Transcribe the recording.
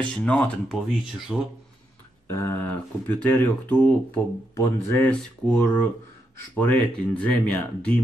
Veç natën po vi qështu, kompjuteri o këtu po nxe sikur shporeti, nxemja.